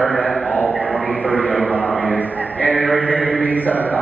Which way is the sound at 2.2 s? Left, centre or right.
Left.